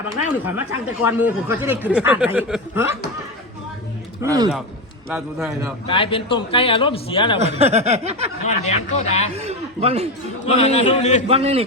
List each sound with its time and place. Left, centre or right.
1.0 s speech: centre
4.2 s speech: centre
5.9 s a man's voice: centre
7.3 s snicker: centre
8.4 s speech: centre
9.4 s speech: centre
10.4 s speech: centre
11.3 s speech: centre